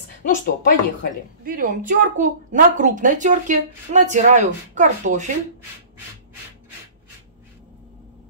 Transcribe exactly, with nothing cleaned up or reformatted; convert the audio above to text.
Ну что, поехали. Берем терку, на крупной терке натираю картофель.